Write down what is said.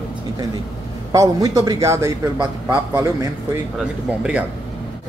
Entendi. Paulo, muito obrigado aí pelo bate-papo, valeu mesmo, foi Prazer. Muito bom, obrigado.